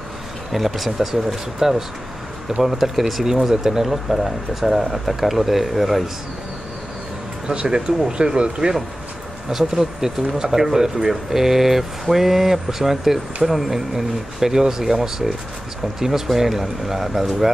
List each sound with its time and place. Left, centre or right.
0.5 s speech: centre
7.5 s speech: right
9.5 s speech: centre
16.3 s speech: centre